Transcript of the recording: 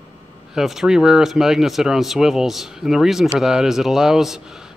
I have three rare earth magnets that are on swivels, and the reason for that is it allows